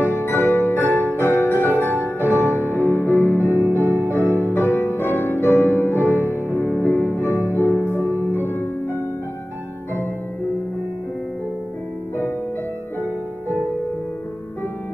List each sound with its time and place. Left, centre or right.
0.1 s music: left
3.4 s music: right
4.6 s music: left
6.2 s music: right
6.8 s music: left
7.5 s music: right
8.5 s music: left
13.0 s music: left